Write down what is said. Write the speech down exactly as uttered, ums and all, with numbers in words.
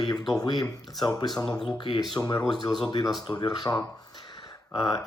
Вдови. Це описано в Луки, сьомий розділ з одинадцятого вірша.